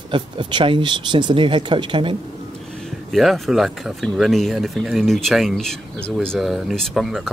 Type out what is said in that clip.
have changed since the new head coach came in? Yeah, I feel like with any new change, there's always a new spunk that